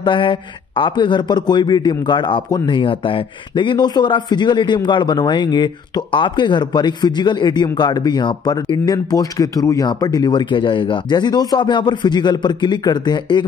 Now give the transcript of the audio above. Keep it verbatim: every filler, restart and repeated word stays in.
है, आपके घर पर कोई भी एटीएम कार्ड आपको नहीं आता है। लेकिन दोस्तों अगर आप physical ATM card बनवाएंगे तो आपके घर पर एक physical ATM card भी यहाँ पर इंडियन पोस्ट के थ्रू यहाँ पर डिलीवर किया जाएगा। जैसे दोस्तों आप यहाँ पर फिजिकल पर क्लिक करते हैं, एक।